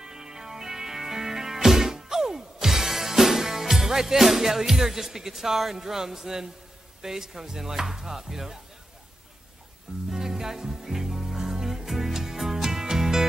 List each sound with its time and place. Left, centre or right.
0.0 s music: centre
7.0 s speech: centre
10.1 s music: centre